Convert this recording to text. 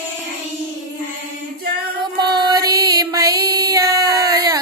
मोरी मैया।